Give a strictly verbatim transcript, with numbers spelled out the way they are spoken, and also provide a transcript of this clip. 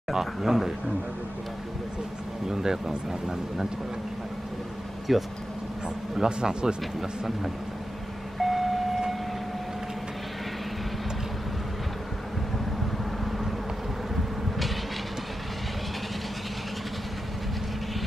あ、日本大学。うん。日本大学のな、な、なんていうか。岩佐。あ、岩佐さん、そうですね。岩佐さんって書いてますね。